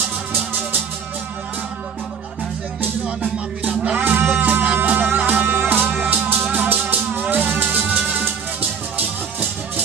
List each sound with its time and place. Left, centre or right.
2.8 s music: right